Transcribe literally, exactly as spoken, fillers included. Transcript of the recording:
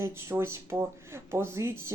Щось по позиції.